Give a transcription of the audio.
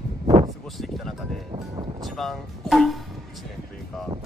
過ごしてきた中で一番濃い1年というか。